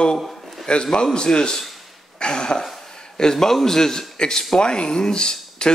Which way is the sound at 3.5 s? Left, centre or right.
Centre.